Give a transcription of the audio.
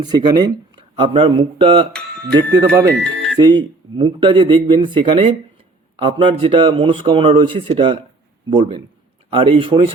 সেখানে আপনার মুখটা দেখতে তো পাবেন, সেই মুখটা যে দেখবেন সেখানে আপনার যেটা মনস্কামনা রয়েছে সেটা বলবেন। আর এই শনি।